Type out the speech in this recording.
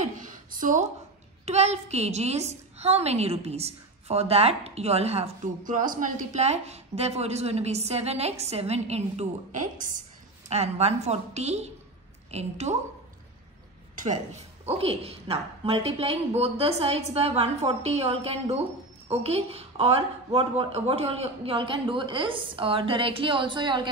So 12 kgs, how many rupees? For that you all have to cross multiply. Therefore it is going to be 7x, 7 into x and 140 into 12. Okay, now multiplying both the sides by 140 you all can do. Okay, or what you all can do is directly also you all can